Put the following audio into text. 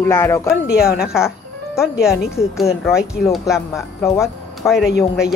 ลาเราก็ต้นเดียวนะคะ ต้นเดียวนี่คือเกิน100 กิโลกรัมอะเพราะว่าค่อยระยงระย